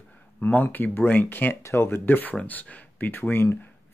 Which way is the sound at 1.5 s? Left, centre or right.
Left.